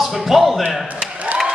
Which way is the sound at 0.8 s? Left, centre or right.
Right.